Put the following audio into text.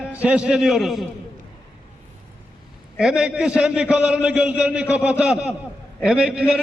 Sesleniyoruz. Emekli sendikalarını gözlerini kapatan, emeklilerin